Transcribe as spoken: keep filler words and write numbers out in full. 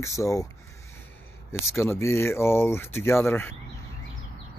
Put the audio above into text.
So it's gonna be all together.